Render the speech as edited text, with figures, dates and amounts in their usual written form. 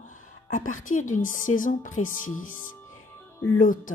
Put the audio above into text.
à partir d'une saison précise, l'automne.